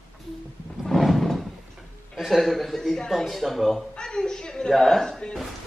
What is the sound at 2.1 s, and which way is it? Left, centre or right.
A man's voice, centre.